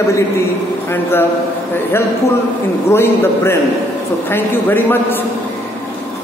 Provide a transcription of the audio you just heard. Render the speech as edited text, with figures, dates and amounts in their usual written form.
Ability and the helpful in growing the brain. So thank you very much.